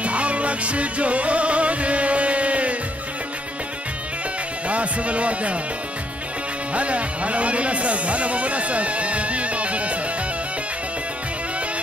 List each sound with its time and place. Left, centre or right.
0.0 s music: right
4.6 s speech: right
6.7 s speech: right